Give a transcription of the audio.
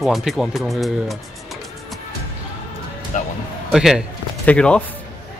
One, pick one, pick one. Go, go, go. That one. Okay, take it off.